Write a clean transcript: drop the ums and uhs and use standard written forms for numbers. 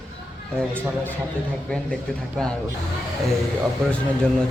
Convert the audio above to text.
সবাই সাথে থাকবেন, দেখতে থাকবেন। আর এই অপারেশনের জন্য।